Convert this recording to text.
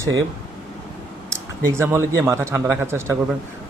আপনি এক্সাম হলে গিয়ে মাথা ঠান্ডা রাখার চেষ্টা করবেন।